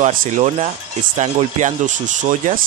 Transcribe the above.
Barcelona están golpeando sus ollas.